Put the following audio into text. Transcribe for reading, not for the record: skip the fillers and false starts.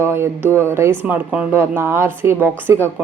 ಎದ್ದು ರೈಸ್ ಮಾಡಿಕೊಂಡು ಅದನ್ನ ಆರಿಸಿ ಬಾಕ್ಸಿಗೆ ಹಾಕ್ಕೊಂಡು.